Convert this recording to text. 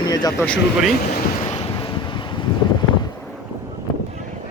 নিয়ে যাত্রা শুরু করি।